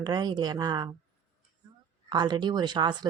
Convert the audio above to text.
இல்லைன்னா ஆல்ரெடி ஒரு ஷார்ட்ஸில்.